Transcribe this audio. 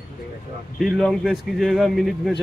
फिर long press कीजिएगा, minute में।